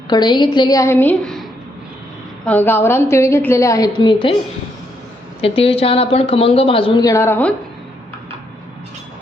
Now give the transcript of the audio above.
कढई घेतलेली आहे मी, गावरान तीळ घेतलेले आहेत मी इथे. ते तीळ छान आपण खमंग भाजून घेणार आहोत.